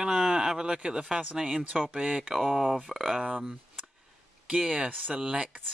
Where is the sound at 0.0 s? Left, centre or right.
Centre.